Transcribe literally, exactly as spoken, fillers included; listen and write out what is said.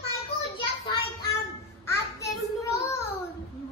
Michael just hide um at this room.